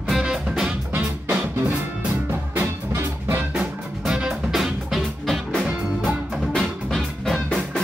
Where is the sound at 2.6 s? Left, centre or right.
Right.